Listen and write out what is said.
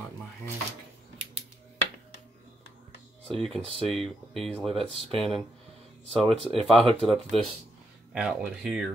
My hand. So you can see easily that's spinning. So it's, if I hooked it up to this outlet here,